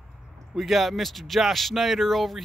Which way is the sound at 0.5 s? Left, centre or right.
Centre.